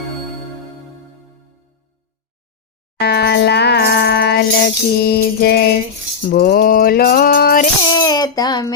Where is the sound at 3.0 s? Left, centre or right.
Left.